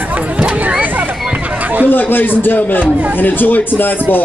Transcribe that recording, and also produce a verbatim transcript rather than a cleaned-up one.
Good luck, ladies and gentlemen, and enjoy tonight's ball.